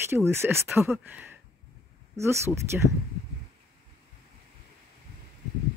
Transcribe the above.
Почти лысая стала за сутки.